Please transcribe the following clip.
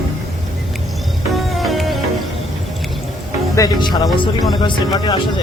এটা কি সারা বছরই মনে করেন সেন্ট মার্টিন আসা যায়?